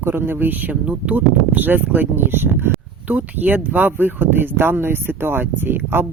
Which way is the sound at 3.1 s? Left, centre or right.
Right.